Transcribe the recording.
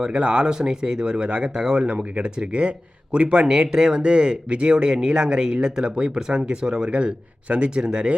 அவர்கள் ஆலோசனை செய்து வருவதாக தகவல் நமக்கு கிடச்சிருக்கு. குறிப்பாக நேற்றே வந்து விஜயோடைய நீலாங்கரை இல்லத்தில் போய் பிரசாந்த் கிஷோர் அவர்கள் சந்திச்சிருந்தார்.